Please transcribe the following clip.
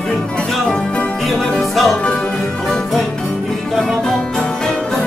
Verde pinhal, e ele é de salto, como vem, e gritava a malta.